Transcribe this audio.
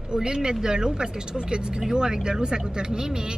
Au lieu de mettre de l'eau, parce que je trouve que du gruau avec de l'eau, ça coûte rien, mais